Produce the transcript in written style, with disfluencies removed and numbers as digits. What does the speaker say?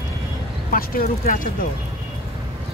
5 টাকার উপরে আচার দাও।